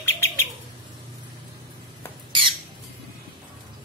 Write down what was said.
(no speech)